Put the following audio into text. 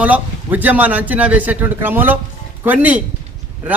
ఉద్యమాన్ని అంచనా వేసేటువంటి క్రమంలో కొన్ని.